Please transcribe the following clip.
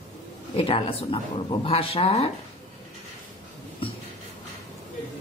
এটা আলোচনা করব। ভাষার।